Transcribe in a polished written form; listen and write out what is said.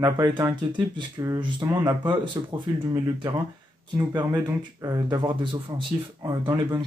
N'a pas été inquiété puisque justement on n'a pas ce profil du milieu de terrain qui nous permet donc d'avoir des offensifs dans les bonnes